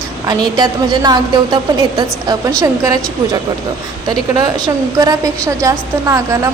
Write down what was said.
आणि त्यात म्हणजे नागदेवता पण येतच, पण शंकराची पूजा करतो. तर इकडं शंकरापेक्षा जास्त नागाला.